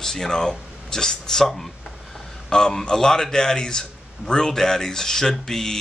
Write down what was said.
You know, just something. A lot of daddies, real daddies, should be